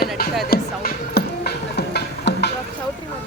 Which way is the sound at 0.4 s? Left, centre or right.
Left.